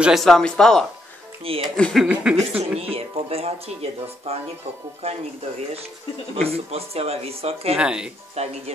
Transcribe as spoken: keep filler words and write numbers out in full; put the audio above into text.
Už aj s vami spala? Nie, vieš čo, nie. Pobehať ide do spálne, pokúka, nikto vieš, bo sú postele vysoké, Hej. Tak ide.